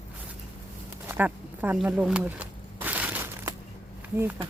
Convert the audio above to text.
กัดฟันมาลงมือ นี่ค่ะ